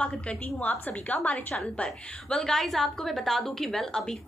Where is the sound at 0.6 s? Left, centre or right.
Left.